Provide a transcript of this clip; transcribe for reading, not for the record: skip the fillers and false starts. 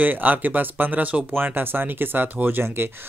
आपके पास 1500 पॉइंट आसानी के साथ हो जाएंगे।